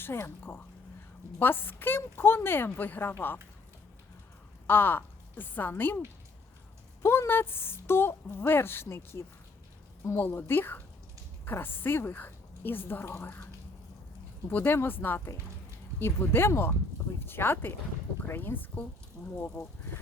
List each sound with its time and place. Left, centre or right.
0.0 s a woman's voice: left
4.6 s a woman's voice: left
7.0 s a woman's voice: left
19.2 s speech: centre
19.6 s a woman's voice: left